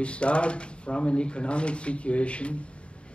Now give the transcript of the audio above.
We start from an economic situation.